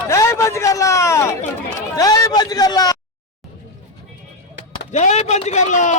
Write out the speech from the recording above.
Jai Panchakarla, Jai Panchakarla, Jai Panchakarla.